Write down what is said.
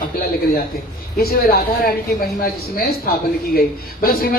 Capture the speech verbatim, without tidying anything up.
अकेला लेकर जाते हैं। इसमें राधा रानी की महिमा जिसमें स्थापन की गई। बोले श्रीमद।